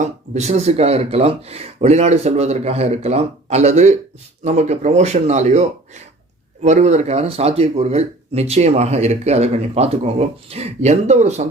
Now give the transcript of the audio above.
பிஸ்னஸுக்காக இருக்கலாம், வெளிநாடு செல்வதற்காக இருக்கலாம், அல்லது நமக்கு ப்ரமோஷன்னாலேயோ வருவதற்கான சாத்தியக்கூறுகள் நிச்சயமாக இருக்குது. அதை கொஞ்சம் பார்த்துக்கோங்க. எந்த ஒரு